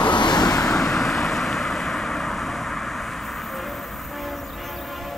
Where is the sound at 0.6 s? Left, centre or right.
Centre.